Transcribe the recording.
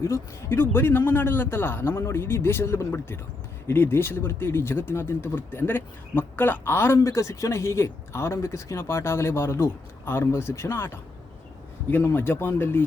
ಇದು ಬರೀ ನಮ್ಮ ನಾಡಲ್ಲತ್ತಲ್ಲ, ನಮ್ಮ ನೋಡಿ ಇಡೀ ದೇಶದಲ್ಲಿ ಬಂದ್ಬಿಡುತ್ತೆ. ಇದು ಇಡೀ ದೇಶದಲ್ಲಿ ಬರುತ್ತೆ, ಇಡೀ ಜಗತ್ತಿನಾದ್ಯಂತ ಬರುತ್ತೆ. ಅಂದರೆ ಮಕ್ಕಳ ಆರಂಭಿಕ ಶಿಕ್ಷಣ ಹೀಗೆ, ಆರಂಭಿಕ ಶಿಕ್ಷಣ ಪಾಠ ಆಗಲೇಬಾರದು, ಆರಂಭಿಕ ಶಿಕ್ಷಣ ಆಟ. ಈಗ ನಮ್ಮ ಜಪಾನ್ದಲ್ಲಿ,